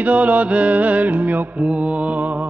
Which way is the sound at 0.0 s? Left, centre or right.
Right.